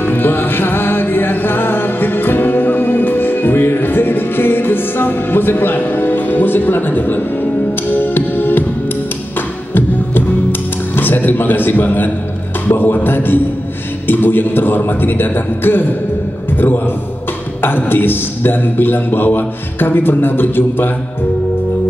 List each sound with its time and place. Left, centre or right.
0.0 s music: left
11.0 s a man's voice: left